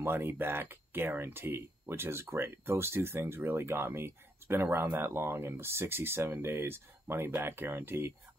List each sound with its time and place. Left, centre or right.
0.0 s speech: right